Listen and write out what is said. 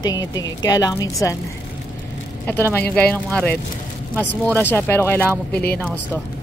Tingi-tingi. Kaya lang minsan, ito naman yung gaya ng mga red. Mas mura siya pero kailangan mo piliin ang husto.